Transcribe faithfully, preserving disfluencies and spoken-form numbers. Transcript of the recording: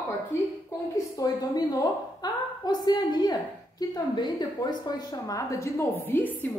Aqui conquistou e dominou a Oceania, que também depois foi chamada de Novíssimo.